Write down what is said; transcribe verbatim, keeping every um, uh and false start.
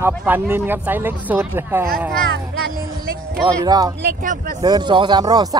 เอาปลานิลครับไซส์เล็กสุด ถ้าปลานิลเล็ก โอ้พี่น้อง เล็กเท่าปลา เดินสองสามรอบ